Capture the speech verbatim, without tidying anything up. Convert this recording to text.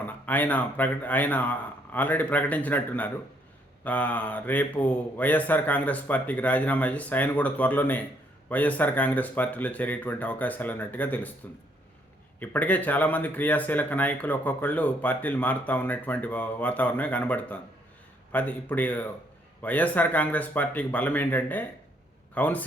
ఆయన ప్రకట ఆయన ఆల్రెడీ ప్రకటించినట్టున్నారు. రేపు వైఎస్ఆర్ కాంగ్రెస్ పార్టీకి రాజీనామా చేసి ఆయన కూడా త్వరలోనే వైఎస్ఆర్ కాంగ్రెస్ పార్టీలో చేరేటువంటి అవకాశాలు ఉన్నట్టుగా తెలుస్తుంది. ఇప్పటికే చాలామంది క్రియాశీలక నాయకులు ఒక్కొక్కళ్ళు పార్టీలు మారుతూ ఉన్నటువంటి వాతావరణమే కనబడుతుంది. అది ఇప్పుడు వైఎస్ఆర్ కాంగ్రెస్ పార్టీకి బలం ఏంటంటే కౌన్సిల్.